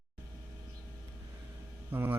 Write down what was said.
আমার।